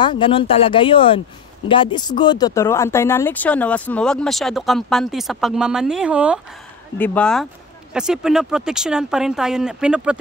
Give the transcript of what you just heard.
Ganun talaga yon. God is good. Tuturuan tayo ng leksyon na huwag masyado kampante sa pagmamaneho, 'di ba? Kasi pinoproteksyonan pa rin tayo,.